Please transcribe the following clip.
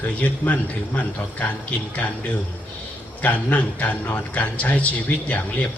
คือยึดมั่นถือมั่นต่อการกินการดื่ม การนั่งการนอนการใช้ชีวิตอย่างเรียบ